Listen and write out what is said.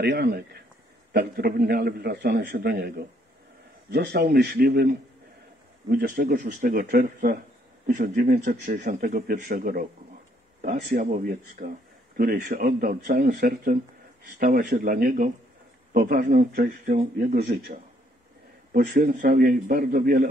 Marianek, tak zdrobniale zwracano się do niego. Został myśliwym 26 czerwca 1961 roku. Pasja łowiecka, której się oddał całym sercem, stała się dla niego poważną częścią jego życia. Poświęcał jej bardzo wiele.